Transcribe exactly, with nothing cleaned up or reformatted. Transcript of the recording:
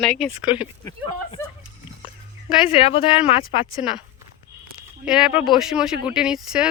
নাই কেস করে। গাইস, এরা বোধহয় আর মাছ পাচ্ছে না। এরা এরপর বসি মসি গুটে নিচ্ছে।